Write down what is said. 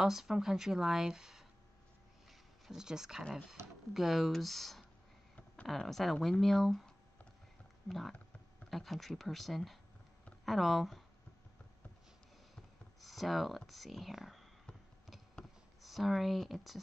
Also from Country Life, because it just kind of goes. I don't know, is that a windmill? I'm not a country person at all. So let's see here. Sorry, it's just